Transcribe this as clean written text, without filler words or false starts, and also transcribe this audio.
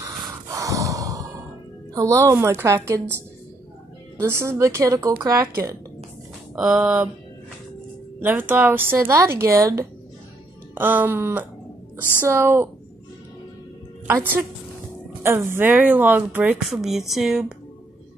Hello, my Krakens. This is Mechanical Kraken. Never thought I would say that again. So, I took a very long break from YouTube.